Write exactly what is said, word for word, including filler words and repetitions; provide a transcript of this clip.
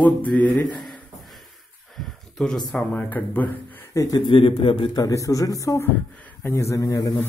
Вот двери. То же самое, как бы эти двери приобретались у жильцов. Они заменяли на